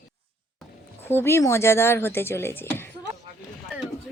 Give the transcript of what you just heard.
খুবই মজাদার হতে চলেছে।